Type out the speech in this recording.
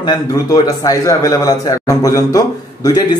নেন দ্রুত, এটা সাইজও অ্যাভেলেবেল আছে এখন পর্যন্ত। দুইটাই।